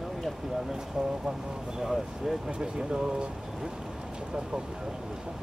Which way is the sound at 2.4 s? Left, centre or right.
Centre.